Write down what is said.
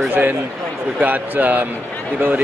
In. We've got the ability.